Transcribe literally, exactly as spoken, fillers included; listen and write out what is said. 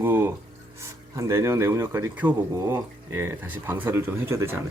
한 내년 내후년까지 키워보고, 예, 다시 방사를 좀 해줘야 되지 않을까.